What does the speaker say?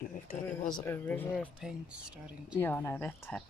There was a river of paint starting to. Yeah, no, that happened.